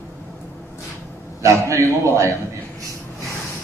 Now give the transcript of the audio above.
Last night, you know I am.